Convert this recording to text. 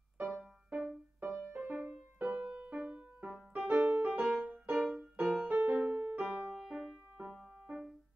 (no speech)